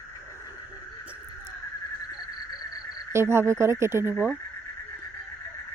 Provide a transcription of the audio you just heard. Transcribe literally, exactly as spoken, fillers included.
এভাবে করে কেটে নিব।